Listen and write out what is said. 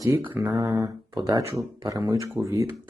Тік на подачу перемичку від.